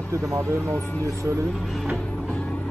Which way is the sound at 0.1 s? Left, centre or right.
Right.